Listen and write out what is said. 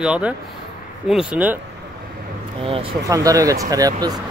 Yoqda unisini Surxondaryoga chiqaryapmiz.